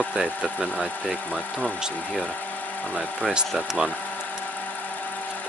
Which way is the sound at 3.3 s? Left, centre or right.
Centre.